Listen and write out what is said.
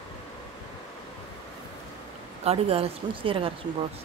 கடுகு அரை ஸ்பூன், சீரகம் அரை ஸ்பூன்.